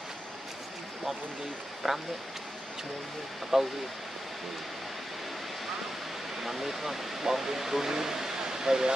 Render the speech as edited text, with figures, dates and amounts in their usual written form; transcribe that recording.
បងប្អូនគេ5នាក់ឈ្មោះមួយអបៅវាមកនេះខ្លះបងវារូនីហើយ។